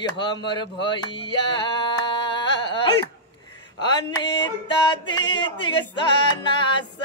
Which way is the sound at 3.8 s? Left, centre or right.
Centre.